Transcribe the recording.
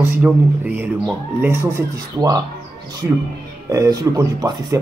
Réconcilions-nous réellement. Laissons cette histoire sur le compte du passé. C'est